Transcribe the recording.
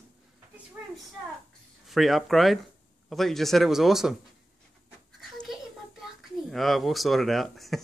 This room sucks. Free upgrade? I thought you just said it was awesome. I can't get in my balcony. Oh, we'll sort it out.